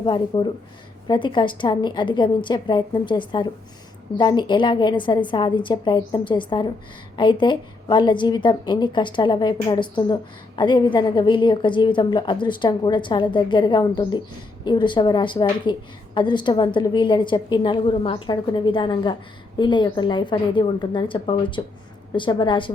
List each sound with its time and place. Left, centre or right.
0.0 s a woman's voice: left